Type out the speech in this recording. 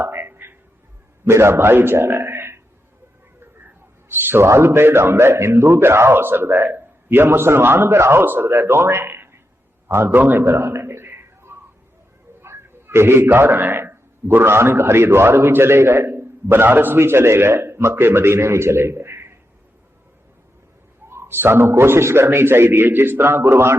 نیں، میرا بھائی چارہ ہے۔ سوال پیدا ہوندا ہے، ہندو بھرا ہو سکدا ہے یا مسلمان بھرا ہو سکدا ہے؟ دوویں، ہاں، دوویں بھرا نیں میرے۔ ایہی کارن ہے گرو نانک ہردوار وی چلے گئے، بنارس وی چلے گئے، مکے مدینے وی چلے گئے۔ سانوں کوشش کرنی چاہیدی ہے، جس طرح گربانی۔